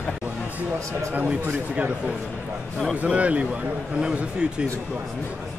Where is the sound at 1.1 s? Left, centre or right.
Right.